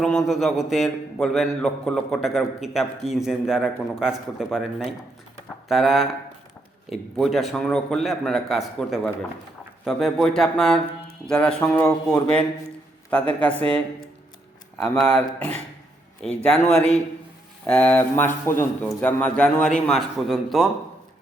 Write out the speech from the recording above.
মন্ত্র জগতের বলবেন লক্ষ লক্ষ টাকার কিতাব কিনছেন, যারা কোনো কাজ করতে পারেন নাই, তারা এই বইটা সংগ্রহ করলে আপনারা কাজ করতে পারবেন। তবে বইটা আপনার যারা সংগ্রহ করবেন তাদের কাছে আমার এই জানুয়ারি মাস পর্যন্ত।